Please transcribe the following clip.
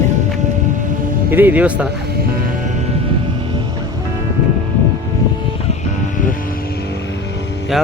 ಇದೇ ಈ ದೇವಸ್ಥಾನ. ಯಾವ.